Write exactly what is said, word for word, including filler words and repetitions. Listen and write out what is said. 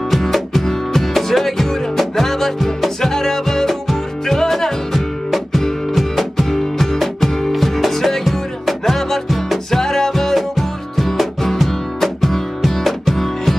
Se chiude una porta sarà per un portone. Se chiude una porta sarà per un portone.